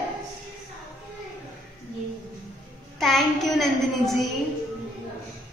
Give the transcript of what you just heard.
Thank you Nandini ji.